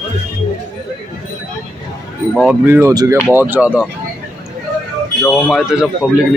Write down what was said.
बहुत भीड़ हो चुकी है, बहुत ज़्यादा। जब हम आए थे जब पब्लिक।